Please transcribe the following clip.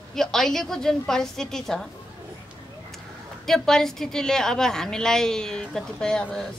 यो अहिलेको जुन परिस्थिति छ, त्यो परिस्थितिले अब हामीलाई कतिपय अब।